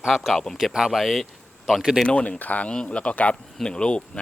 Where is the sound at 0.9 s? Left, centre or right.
Centre.